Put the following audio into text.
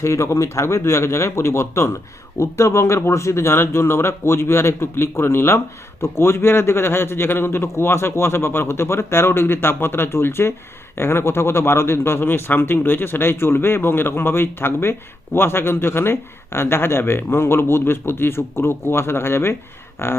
সেই রকমই থাকবে, দু এক জায়গায় পরিবর্তন। উত্তরবঙ্গের পরিস্থিতি জানার জন্য আমরা কোচবিহারে একটু ক্লিক করে নিলাম। তো কোচবিহারের দিকে দেখা যাচ্ছে যেখানে কিন্তু একটু কুয়াশা কুয়াশা ব্যাপার হতে পারে। 13 ডিগ্রি তাপমাত্রা চলছে এখানে, কোথাও কোথাও 12 দশমিক সামথিং রয়েছে, সেটাই চলবে এবং এরকমভাবেই থাকবে। কুয়াশা কিন্তু এখানে দেখা যাবে, মঙ্গল, বুধ, বৃহস্পতি, শুক্র কুয়াশা দেখা যাবে।